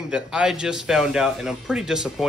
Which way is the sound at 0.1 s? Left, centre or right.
Centre.